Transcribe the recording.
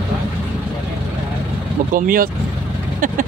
Mag-commute.